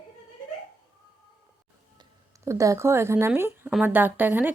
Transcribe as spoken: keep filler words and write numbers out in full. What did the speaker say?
তো দেখো এখানে আমি আমার দাগটা এখানে।